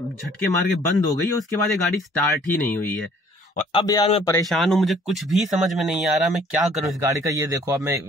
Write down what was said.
झटके मार के बंद हो गई और उसके बाद ये गाड़ी स्टार्ट ही नहीं हुई है। और अब यार मैं परेशान हूँ, मुझे कुछ भी समझ में नहीं आ रहा मैं क्या करूँ इस गाड़ी का। ये देखो, अब मैं